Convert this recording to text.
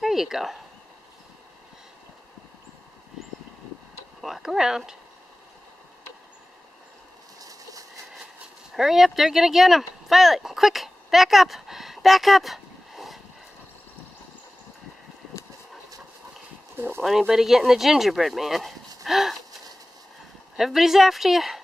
There you go. Walk around. Hurry up, they're gonna get him. Violet, quick, back up, back up. You don't want anybody getting the gingerbread man. Everybody's after you.